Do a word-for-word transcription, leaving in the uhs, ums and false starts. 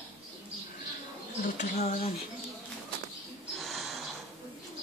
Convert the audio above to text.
El otro lado también.